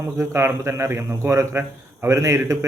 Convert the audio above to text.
നമുക്ക് കാണുമ്പോൾ തന്നെ അറിയാം. നമുക്ക് ഓരോരുത്തരെ അവരെ നേരിട്ട്.